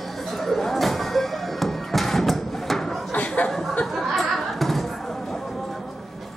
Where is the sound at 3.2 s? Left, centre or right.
Left.